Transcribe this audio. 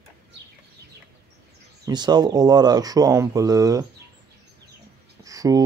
Misal olaraq şu ampulu, şu.